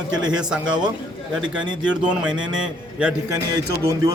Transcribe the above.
केले हे सांगावं. या ठिकाणी 1.5-2 महिन्याने या ठिकाणी यायचं, 2 दिवस.